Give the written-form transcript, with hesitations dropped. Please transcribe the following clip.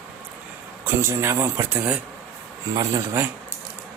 கொஞ்சம் ஞாபகப்படுத்துங்க, மறந்துடுவேன்.